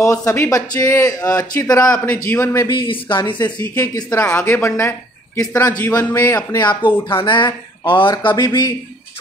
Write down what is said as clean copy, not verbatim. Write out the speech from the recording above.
तो सभी बच्चे अच्छी तरह अपने जीवन में भी इस कहानी से सीखें किस तरह आगे बढ़ना है, किस तरह जीवन में अपने आप को उठाना है और कभी भी।